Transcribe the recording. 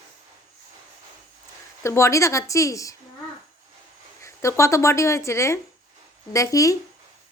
তোর বডি দেখাচ্ছিস? তোর কত বডি হয়েছে রে দেখি।